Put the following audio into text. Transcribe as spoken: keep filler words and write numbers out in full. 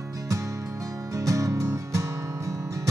(no speech)